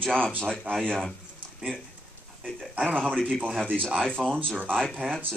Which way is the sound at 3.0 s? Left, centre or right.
Centre.